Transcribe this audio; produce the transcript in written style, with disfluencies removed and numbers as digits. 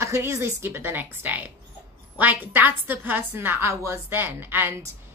I could easily skip it the next day. Like, that's the person that I was then. And